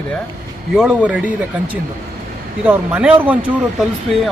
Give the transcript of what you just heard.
ಇದೆ, 7.5 ಅಡಿ ಇದೆ ಕಂಚಿಂದು. ಇದು ಅವ್ರ ಮನೆಯವ್ರಿಗೆ ಒಂಚೂರು ತಲುಪಿಸಿ.